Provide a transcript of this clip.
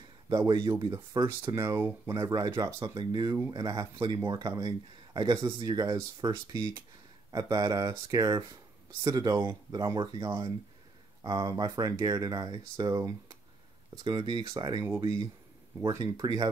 That way you'll be the first to know whenever I drop something new, and I have plenty more coming. I guess this is your guys' first peek at that Scarif Citadel that I'm working on, my friend Garrett and I. So it's going to be exciting. We'll be working pretty